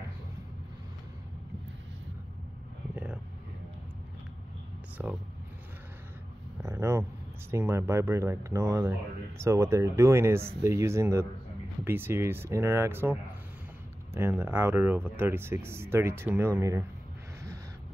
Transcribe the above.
Yeah. So I don't know. This thing might vibrate like no other. So what they're doing is they're using the B series inner axle and the outer of a 32 millimeter.